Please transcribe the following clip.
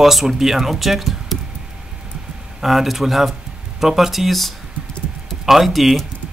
Post will be an object and it will have properties ID.